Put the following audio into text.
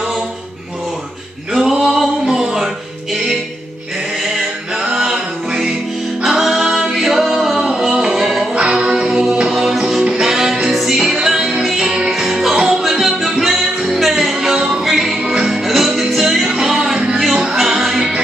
No more, no more. It cannot wait. I'm yours. I can see like me. Open up your plans and man, you're free. Look into your heart and you'll find.